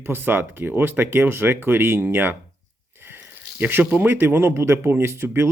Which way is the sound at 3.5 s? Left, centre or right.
Right.